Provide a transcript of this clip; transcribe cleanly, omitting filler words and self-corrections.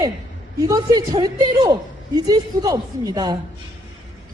이것을 절대로 잊을 수가 없습니다.